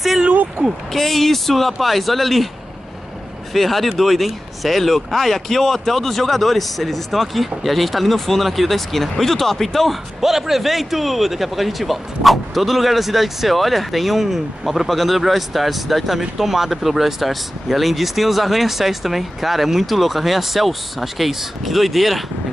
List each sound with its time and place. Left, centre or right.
0.6 s speech: right
0.9 s speech: centre
3.5 s speech: centre
10.2 s speech: centre